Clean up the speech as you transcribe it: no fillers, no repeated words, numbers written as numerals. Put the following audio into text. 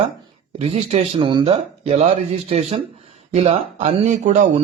Registration ఉందా, ఎలా registration, ఇలా అన్నీ కూడా.